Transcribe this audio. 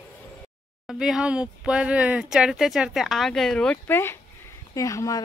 अभी हम ऊपर चढ़ते चढ़ते आ गए रोड पे। ये हमारा।